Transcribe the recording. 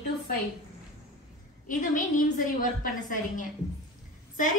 25. இதுவுமே நீம் சரி ஒர்க் பண்ண சாரீங்க. சாரி.